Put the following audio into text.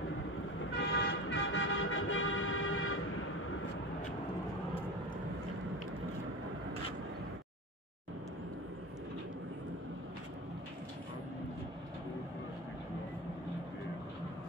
(no speech)